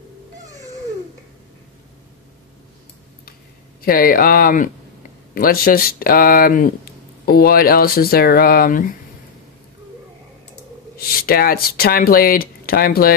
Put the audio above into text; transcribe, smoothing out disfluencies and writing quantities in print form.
Okay, let's just, what else is there? Stats, time played,